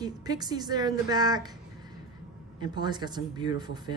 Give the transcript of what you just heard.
Pixies there in the back. And Polly's got some beautiful